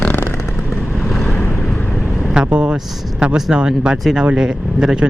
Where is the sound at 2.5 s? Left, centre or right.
Right.